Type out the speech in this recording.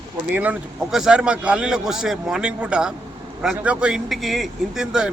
కొన్ని ఏళ్ళ నుంచి ఒక్కసారి మా కాలనీలోకి వస్తే మార్నింగ్ పూట ప్రతి ఒక్క ఇంటికి ఇంత ఇంత.